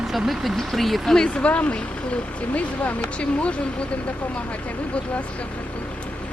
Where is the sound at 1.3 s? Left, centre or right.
Left.